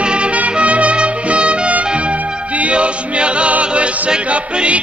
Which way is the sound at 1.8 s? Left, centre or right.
Right.